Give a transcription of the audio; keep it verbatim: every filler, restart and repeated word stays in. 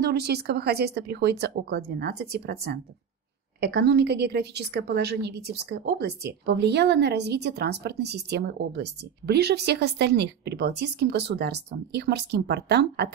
Долю сельского хозяйства приходится около двенадцати процентов. Экономико-географическое положение Витебской области повлияло на развитие транспортной системы области. Ближе всех остальных к прибалтийским государствам, их морским портам, а